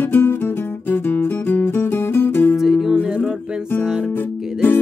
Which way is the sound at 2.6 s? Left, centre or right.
Centre.